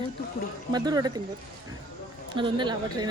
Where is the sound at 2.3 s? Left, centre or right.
Centre.